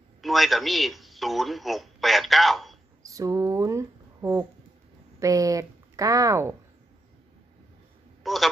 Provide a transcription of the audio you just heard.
หน่วยก็มี 0689 0689 โอ้ ถ้า